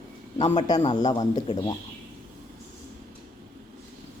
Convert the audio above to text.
நம்மகிட்ட நல்லா வந்துக்கிடுவான்.